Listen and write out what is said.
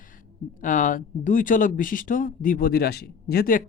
দুই চলক বিশিষ্ট দ্বিপদী রাশি, যেহেতু।